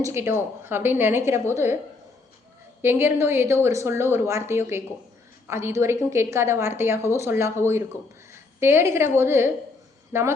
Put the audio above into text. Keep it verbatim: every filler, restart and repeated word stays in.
தெரிஞ்சுக்கிட்டோம் அப்படின்னு நினைக்கிற போது எங்கேருந்தோ ஏதோ ஒரு சொல்லோ ஒரு வார்த்தையோ கேட்கும். அது இது வரைக்கும் கேட்காத வார்த்தையாகவோ சொல்லாகவோ இருக்கும். தேடுகிற போது நமக்கு.